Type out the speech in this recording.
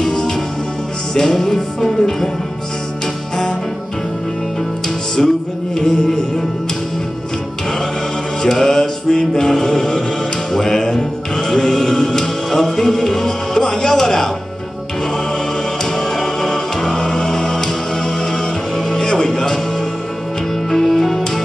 Send me photographs and souvenirs. Just remember when a dream appears. Come on, yell it out. Here we go.